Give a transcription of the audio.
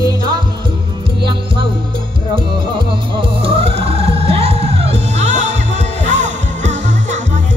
น้อง ยังเฝ้ารอ